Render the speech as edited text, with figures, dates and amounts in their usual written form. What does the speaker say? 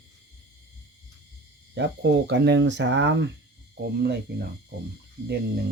จับคู่กัน13กลมเลยพี่น้องกลมเด่น